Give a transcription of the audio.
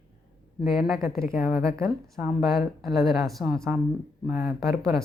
இந்த எண்ணெய் கத்திரிக்காய் வதக்கல் சாம்பார் அல்லது ரசம், பருப்பு ரசம்.